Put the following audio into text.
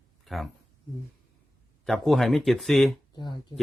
ครับ จับคู่ให้ไม่74 จ้า